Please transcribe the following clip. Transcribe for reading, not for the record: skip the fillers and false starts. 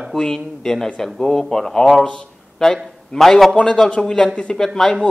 Queen, then I shall go for horse, right? My opponent also will anticipate my move.